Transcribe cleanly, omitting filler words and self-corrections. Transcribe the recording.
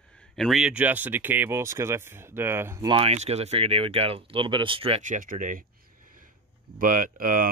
And readjusted the cables because the lines, because I figured they would got a little bit of stretch yesterday. But